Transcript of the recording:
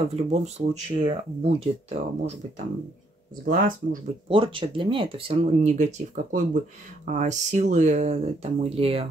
В любом случае будет, может быть, там сглаз, может быть, порча. Для меня это все равно негатив. Какой бы силы там или